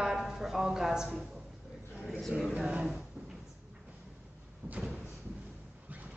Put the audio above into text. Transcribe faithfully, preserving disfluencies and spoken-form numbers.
For all God's people. Thanks be to God.